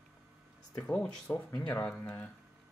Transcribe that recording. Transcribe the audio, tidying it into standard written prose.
Стекло у часов минеральное.